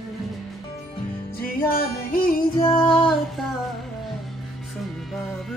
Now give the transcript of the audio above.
जिया नहीं जाता सुन।